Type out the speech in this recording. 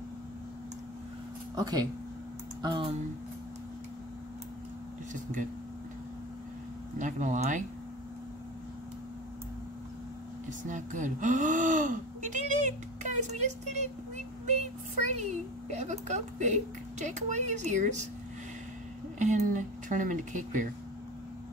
Okay. This isn't good. Not gonna lie. It's not good. We did it! Guys, we just did it! We made Freddy have a cupcake. Take away his ears. And turn him into Cake Bear.